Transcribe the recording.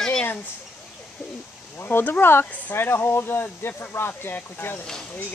Hands. Hold the rocks. Try to hold a different rock, Jack, with your other hand. There you go.